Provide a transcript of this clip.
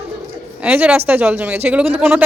এই যে রাস্তায় জল জমে গেছে, এগুলো কিন্তু কোনোটা।